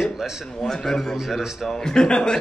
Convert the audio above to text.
Lesson 1 of Rosetta Stone.